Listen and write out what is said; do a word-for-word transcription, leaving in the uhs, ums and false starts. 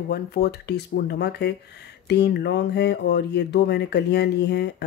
One fourth teaspoon नमक है, तीन लौंग है और ये दो मैंने कलियां ली हैं।